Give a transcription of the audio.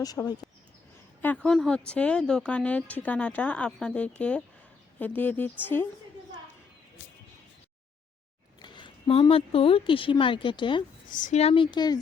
সবাইকে। এখন হচ্ছে দোকানের ঠিকানাটা আপনাদেরকে দিয়ে দিচ্ছি। মোহাম্মদপুর কৃষি মার্কেটে সিরামিকের।